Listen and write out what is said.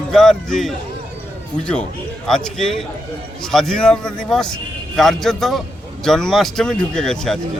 দুর্গার যে পুজো, আজকে স্বাধীনতা দিবস, কার্যত জন্মাষ্টমী ঢুকে গেছে আজকে।